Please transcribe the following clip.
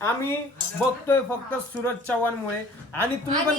आम्ही बघतोय फक्त सूरज चव्हाणमुळे आणि तुम्ही पण.